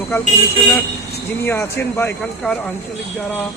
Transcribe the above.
Local commissioner যিনি আছেন বা এখানকার আঞ্চলিক যারা।